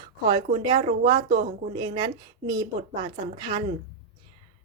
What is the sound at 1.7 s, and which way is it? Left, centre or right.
A woman's voice, centre.